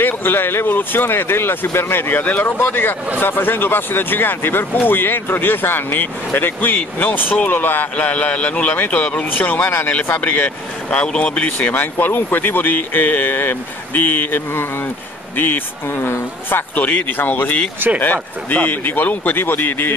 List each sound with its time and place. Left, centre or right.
0.0 s speech: left
7.9 s speech: left
9.3 s speech: left
9.8 s speech: left
11.7 s speech: left
16.7 s speech: left